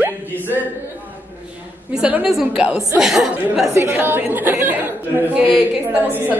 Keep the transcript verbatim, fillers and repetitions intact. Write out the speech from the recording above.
Mi salón es un caos, básicamente. ¿Qué, qué estamos usando?